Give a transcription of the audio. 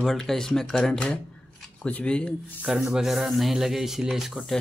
Volt का इसमें current है, कुछ भी करंट वगैरह नहीं लगे, इसीलिए इसको टेस्ट।